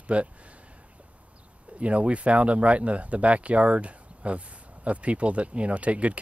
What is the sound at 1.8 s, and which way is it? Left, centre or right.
Speech, right.